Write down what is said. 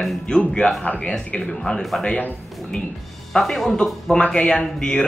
Dan juga harganya sedikit lebih mahal daripada yang kuning. Tapi untuk pemakaian di